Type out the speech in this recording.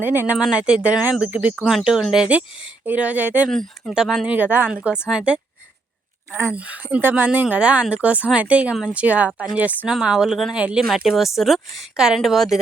నిన్న మొన్న అయితే ఇద్దరమే బిక్కు బిక్కుమంటూ ఉండేది. ఈరోజు అయితే ఇంతమంది కదా, అందుకోసం అయితే ఇక మంచిగా పని చేస్తున్నాం. మా వాళ్ళు కూడా వెళ్ళి మట్టి పోస్తుర్రు. కరెంటు పోద్ది.